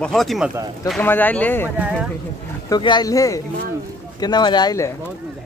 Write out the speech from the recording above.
बहुत ही मजा आया। तो क्या मजा आइले? तो क्या आइले? कितना मजा आइले? बहुत मजा।